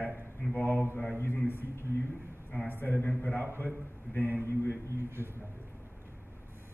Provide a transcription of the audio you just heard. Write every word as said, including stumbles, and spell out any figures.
Involves uh, using the C P U uh, instead of input-output, then you would use this method.